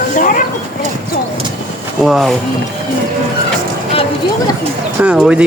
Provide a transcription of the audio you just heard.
Wow, হ্যাঁ ওইদিকে।